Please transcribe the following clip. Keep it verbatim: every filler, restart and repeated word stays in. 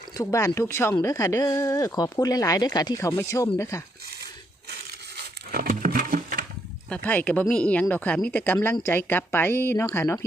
ทุกบ้านทุกช่องเด้อค่ะ เด้อขอบคุณหลายๆเด้อค่ะ ที่เขามาชมเด้อค่ะ ป้าไผ่ก็บ่มีอีหยังดอกค่ะ มีแต่กำลังใจกลับไปเนาะค่ะเนาะ